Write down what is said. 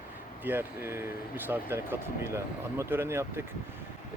Diğer misafirlerin katılımıyla anma töreni yaptık.